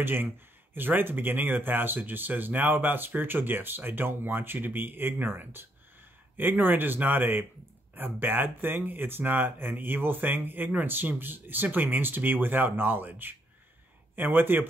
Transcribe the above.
Is right at the beginning of the passage. It says, "Now about spiritual gifts, I don't want you to be ignorant." Ignorant is not a bad thing. It's not an evil thing. Ignorance simply means to be without knowledge. And what the